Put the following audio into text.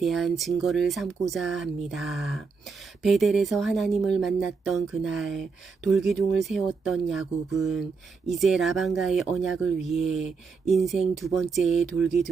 대한 증거를 삼고자 합니다. 베델에서 하나님을 만났던 그날 돌기둥을 세웠던 야곱은 이제 라반과의 언약을 위해 인생 두 번째의 돌기둥을